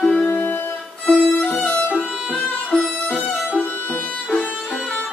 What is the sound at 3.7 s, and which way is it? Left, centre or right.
Violin, left.